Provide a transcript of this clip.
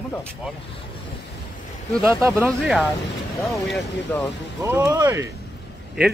Bora. O Dó tá bronzeado. Dá um oi aqui, Dó. Oi! Ele.